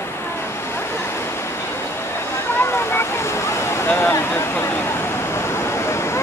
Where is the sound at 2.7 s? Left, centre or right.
Left.